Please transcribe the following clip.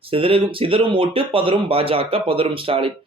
சிதறும் ஓட்டு, பதறும் பாஜக, பதறும் ஸ்டாலின்.